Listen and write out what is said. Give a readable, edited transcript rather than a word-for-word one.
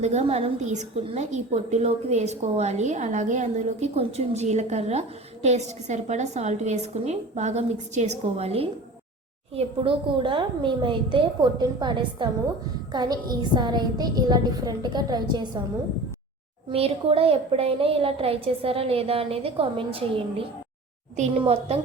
ముందుగా మనం తీసుకున్న ఈ పొట్టులోకి వేసుకోవాలి. అలాగే అందులోకి కొంచెం జీలకర్ర, టేస్ట్కి సరిపడా సాల్ట్ వేసుకుని బాగా మిక్స్ చేసుకోవాలి. ఎప్పుడూ కూడా మేమైతే పొట్టుని పడేస్తాము, కానీ ఈసారి అయితే ఇలా డిఫరెంట్గా ట్రై చేసాము. మీరు కూడా ఎప్పుడైనా ఇలా ట్రై చేశారా లేదా అనేది కామెంట్ చేయండి. దీన్ని మొత్తం.